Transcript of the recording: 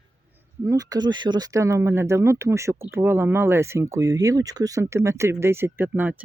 Ну, скажу, що росте вона в мене давно, тому що купувала малесенькою гілочкою сантиметрів 10-15.